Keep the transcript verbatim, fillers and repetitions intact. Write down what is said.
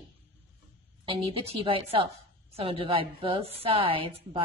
I need the t by itself. So I'm going to divide both sides by